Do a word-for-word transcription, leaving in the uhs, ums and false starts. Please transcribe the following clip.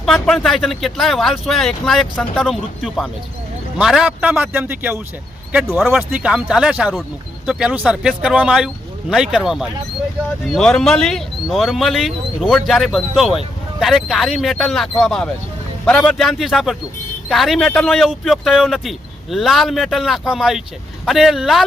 પણ થાય છે અને કેટલાય વાલસોયા એકના એક સંતાનો મૃત્યુ પામે છે. મારે આપના માધ્યમથી કહેવું છે કે દોઢ વર્ષથી કામ ચાલે છે આ રોડનું, તો પેલું સરફેસ કરવામાં આવ્યું? નહીં કરવામાં આવ્યું. Normally normally road જ્યારે બનતો હોય ત્યારે કાળી મેટલ નાખવામાં આવે છે, બરાબર? ધ્યાનથી સાંભળજો, કાળી મેટલનો એ ઉપયોગ થયો નથી, લાલ મેટલ નાખવામાં આવી છે અને એ લાલ.